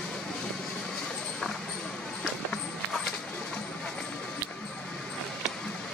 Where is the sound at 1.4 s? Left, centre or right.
Centre.